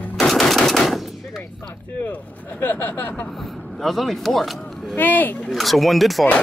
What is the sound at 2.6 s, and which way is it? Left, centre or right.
Speech, left.